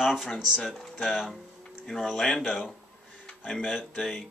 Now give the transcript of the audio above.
Conference in Orlando, I met a